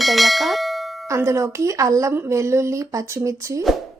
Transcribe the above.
అయ్యాక అందులోకి అల్లం, వెల్లుల్లి, పచ్చిమిర్చి,